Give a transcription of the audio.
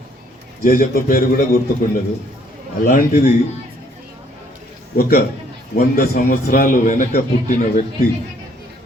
జేజప్ప పేరు కూడా గుర్తుకుండదు. అలాంటిది ఒక 100 సంవత్సరాలు వెనక పుట్టిన వ్యక్తి.